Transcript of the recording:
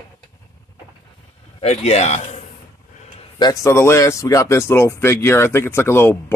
And yeah. Next on the list, we got this little figure. I think it's like a little